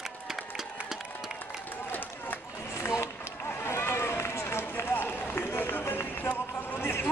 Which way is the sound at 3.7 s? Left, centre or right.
Left.